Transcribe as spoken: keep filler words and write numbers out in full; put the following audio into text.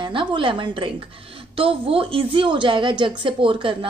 है ना वो लेमन ड्रिंक, तो वो इजी हो जाएगा जग से पोर करना।